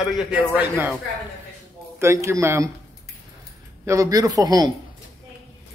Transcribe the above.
Out of your hair right now. Thank you, ma'am. You have a beautiful home.